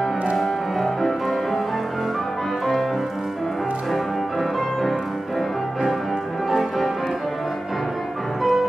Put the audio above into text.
(no speech)